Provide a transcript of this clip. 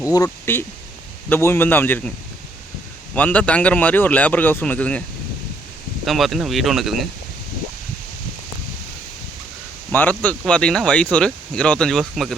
ஊரொட்டி இந்த பூமி வந்து அமைஞ்சிருக்குங்க. வந்தால் தங்குற மாதிரி ஒரு லேபர் ஹவுஸ் ஒன்று இருக்குதுங்க. இதான் பார்த்தீங்கன்னா வீடு ஒன்று இருக்குதுங்க. மரத்துக்கு பார்த்தீங்கன்னா வயசு ஒரு 25 வருஷத்துக்கு.